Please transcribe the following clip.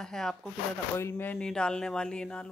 है आपको कि ज़्यादा ऑयल में नहीं डालने वाली इन आलू।